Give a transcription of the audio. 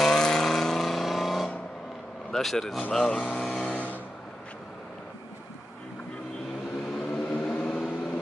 That shit is loud.